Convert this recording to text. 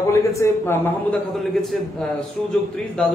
লিখেছে মাহমুদা খাতুন লিখেছে শ্রু যোগ 30, দা।